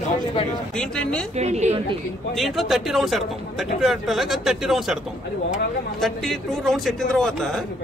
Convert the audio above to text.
దీంట్లో 30 రౌండ్స్ పెడతాం. 32 పెట్టాలి కానీ 30 రౌండ్స్ పెడతాం. 32 రౌండ్స్ పెట్టిన తర్వాత.